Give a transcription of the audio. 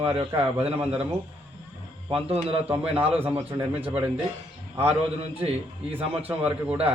వారి యొక్క భజన మందిరము 1994 సంవత్సరం నిర్మించబడింది. ఆ రోజు నుంచి ఈ సంవత్సరం వరకు కూడా.